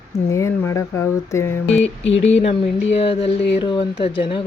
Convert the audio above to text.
ಇನ್ನೇನು ಮಾಡೋಕ್ಕಾಗುತ್ತೆ? ಇಡೀ ನಮ್ಮ ಇಂಡಿಯಾದಲ್ಲಿ ಇರುವಂಥ ಜನ.